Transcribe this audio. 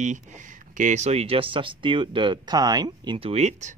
Okay, so you just substitute the time into it.